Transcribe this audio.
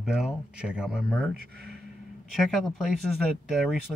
Bell. Check out my merch. Check out the places that recently.